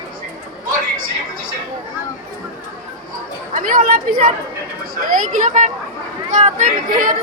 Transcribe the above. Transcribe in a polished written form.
আমি অলপ পিছত এই কিলো।